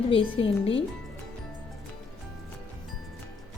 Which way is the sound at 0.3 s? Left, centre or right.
Left.